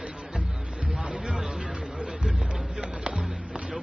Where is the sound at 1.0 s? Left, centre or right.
Right.